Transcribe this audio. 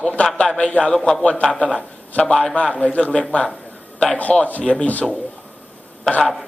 ผมทำได้ไหมยาลดความอ้วนตามตลาดสบายมากเลยเรื่องเล็กมาก แต่ข้อเสียมีสูง นะครับ